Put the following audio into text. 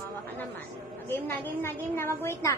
Kawawa ka naman. Game na, game na, game na. Mag-wait na.